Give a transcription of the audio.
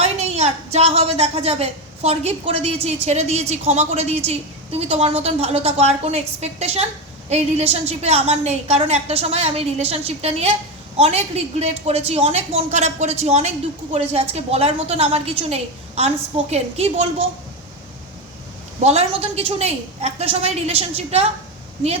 নেই আর, যা হবে দেখা যাবে। ফরগিভ করে দিয়েছি, ছেড়ে দিয়েছি, ক্ষমা করে দিয়েছি, তুমি তোমার মতন ভালো থাকো। আর কোনো এক্সপেকটেশন এই রিলেশনশিপে আমার নেই, কারণ একটা সময় আমি রিলেশনশিপটা নিয়ে অনেক রিগ্রেট করেছি, অনেক মন খারাপ করেছি, অনেক দুঃখ করেছি। আজকে বলার মতন আমার কিছু নেই, আনস্পোকেন, কি বলবো, বলার মতন কিছু নেই। একটা সময় রিলেশনশিপটা নিয়ে।